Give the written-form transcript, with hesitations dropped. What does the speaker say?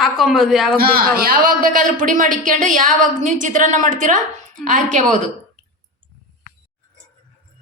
ಹಾಕೊಂಬೋದು ಯಾವಾಗ. ಯಾವಾಗ ಬೇಕಾದ್ರೂ ಪುಡಿ ಮಾಡಿ ಇಕ್ಕೊಂಡು ಯಾವಾಗ ನೀವು ಚಿತ್ರಾನ್ನ ಮಾಡ್ತೀರೋ ಹಾಕ್ಯಬಹುದು.